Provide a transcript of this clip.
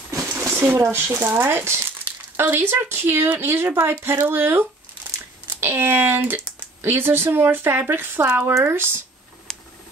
Let's see what else she got. Oh, these are cute. These are by Petaloo. And these are some more fabric flowers.